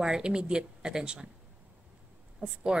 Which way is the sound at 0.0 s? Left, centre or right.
Centre.